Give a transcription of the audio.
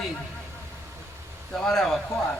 તમારે વખો આવે.